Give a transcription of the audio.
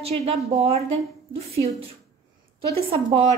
Partir da borda do filtro. Toda essa borda.